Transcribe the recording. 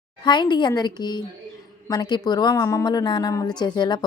Hi అండి అందరికీ. మనకి పూర్వం అమ్మమ్మలు నానమ్మలు చేసేలా.